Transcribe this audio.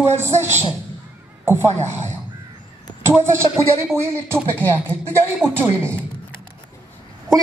Tuwezeshe kufanya haya, tuwezeshe kujaribu hili tu peke yake, tujaribu tu hili.